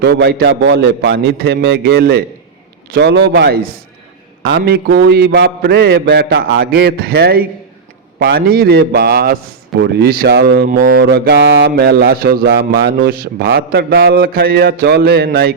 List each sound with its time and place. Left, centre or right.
0.0 s a man's voice: right